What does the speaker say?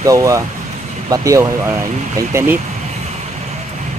Câu ba tiêu hay gọi là đánh tennis.